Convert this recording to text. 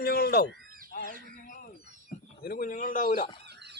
കുഞ്ഞുങ്ങളുണ്ടാവും. ഇതിന് കുഞ്ഞുങ്ങളുണ്ടാവൂല.